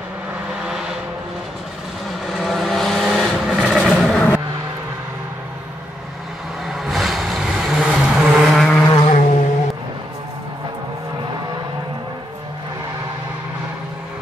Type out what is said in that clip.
(no speech)